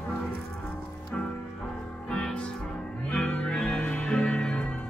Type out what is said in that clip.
This will.